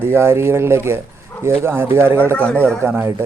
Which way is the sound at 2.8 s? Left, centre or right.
Right.